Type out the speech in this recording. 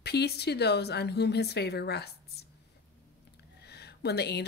Peace to those on whom his favor rests. When the angel